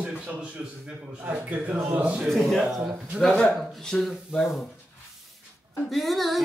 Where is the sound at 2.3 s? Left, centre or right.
Centre.